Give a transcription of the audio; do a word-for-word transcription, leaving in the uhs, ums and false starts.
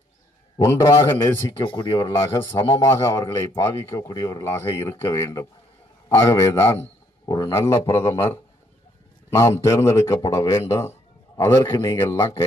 ஒன்றாக நேசிக்கக்கூடியவர்களாக, சமமாக அவர்களை பாவிக்கக்கூடியவர்களாக இருக்க வேண்டும். ஆகவேதான் ஒரு நல்ல பிரதமர் நாம் தேர்ந்தெடுக்கப்பட வேண்டும். அதற்கு நீங்கள்லாம் கை.